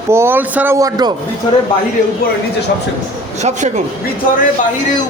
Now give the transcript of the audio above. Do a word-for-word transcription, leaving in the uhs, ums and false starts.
পল ছাড়া ওয়ার্ডরোব। ভিতরে, বাহিরে, উপরে, নিচে সব সেগুন। সব সেগুন। ভিতরে, বাহিরে।